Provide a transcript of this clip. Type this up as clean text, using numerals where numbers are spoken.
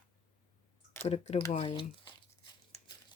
Перекриваю.